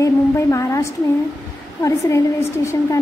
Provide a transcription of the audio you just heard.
मुंबई महाराष्ट्र में है और इस रेलवे स्टेशन का।